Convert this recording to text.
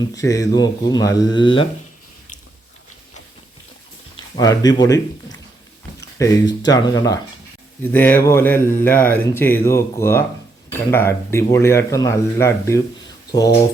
ചെയ്ത് നോക്കൂ, നല്ല അടിപൊളി ടേസ്റ്റാണ് കണ്ട. ഇതേപോലെ എല്ലാവരും ചെയ്ത് നോക്കുക കണ്ട. അടിപൊളിയായിട്ട് നല്ല സോഫ്റ്റ്.